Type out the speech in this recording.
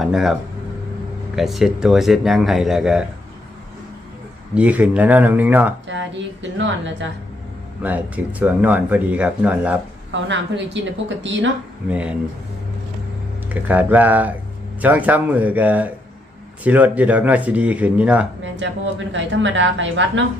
นะครับก็เช็ดตัวเช็ดหยังให้แล้วก็ดีขึ้นแล้วเนาะน้องนึงเนาะ จ้าดีขึ้นนอนแล้วจ้ะ มาถึงช่วงนอนพอดีครับ นอนหลับ เขาวน้ำเพิ่นก็กินได้ปกติเนาะ แม่นก็คาดว่า2-3มื้อก็สิลดอยู่ดอกเนาะสิดีขึ้นอยู่เนาะ แม่นจ้ะเพราะว่าเป็นไข้ธรรมดาไข้หวัดเนาะ